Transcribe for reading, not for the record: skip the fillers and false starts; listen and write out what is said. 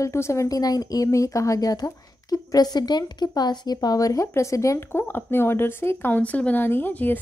279A में ये कहा गया था कि प्रेसिडेंट के पास ये पावर है, प्रेसिडेंट को अपने ऑर्डर से काउंसिल बनानी है।